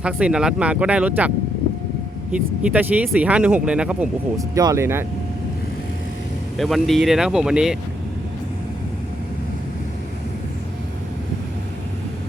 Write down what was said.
ทักษิณรัฐมาก็ได้รถจาก ฮิตาชิ4516 เลยนะครับผมโอ้โหสุดยอดเลยนะ เป็นวันดีเลยนะครับผมวันนี้